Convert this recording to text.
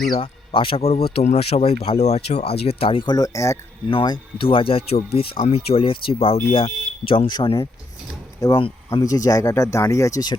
বন্ধুরা, আশা করব তোমরা সবাই ভালো আছো। আজকের তারিখ হলো 1/9/2024। আমি চলে এসেছি বাউরিয়া জংশনে এবং আমি যে জায়গাটা দাঁড়িয়ে আছি সেটা।